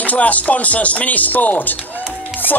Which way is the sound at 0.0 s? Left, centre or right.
Left.